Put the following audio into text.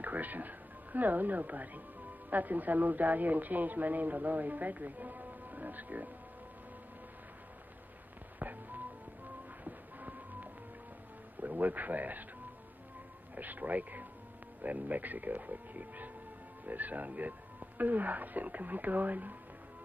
Questions? No, nobody. Not since I moved out here and changed my name to Laurie Frederick. That's good. We'll work fast. A strike, then Mexico for keeps. Does that sound good? How soon can we go, Annie?